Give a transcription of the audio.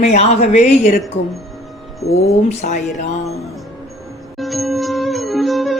உண்மையாகவே இருக்கும். ஓம் சாய்ராம்.